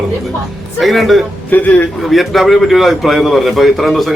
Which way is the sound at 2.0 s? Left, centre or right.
Centre.